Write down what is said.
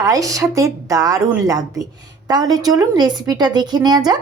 চায়ের সাথে দারুণ লাগবে। তাহলে চলুন রেসিপিটা দেখে নেওয়া যাক।